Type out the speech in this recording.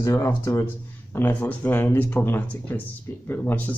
Do it afterwards, and therefore it's the least problematic place to speak. But one should